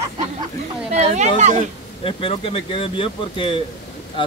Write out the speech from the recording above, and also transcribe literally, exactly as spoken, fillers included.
Pero bien, Entonces, espero que me quede bien porque